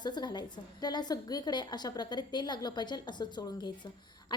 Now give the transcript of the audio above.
असंच घालायचं. त्याला सगळीकडे अशा प्रकारे तेल लागलं पाहिजे असं चोळून घ्यायचं.